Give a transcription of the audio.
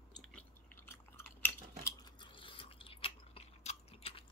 (no speech)